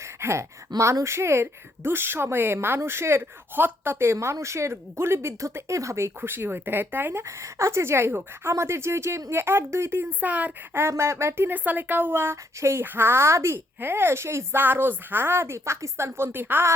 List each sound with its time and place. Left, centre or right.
0.0 s speech: right
6.2 s speech: right
10.1 s speech: right
10.8 s speech: right
11.5 s speech: right
12.5 s speech: right
12.8 s speech: right
14.6 s speech: right